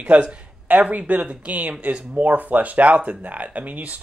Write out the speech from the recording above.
Because every bit of the game is more fleshed out than that. I mean, you